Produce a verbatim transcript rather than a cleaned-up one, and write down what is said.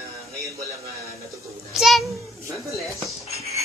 Ngayon mo lang ah, natutunan. Ten. Nonetheless,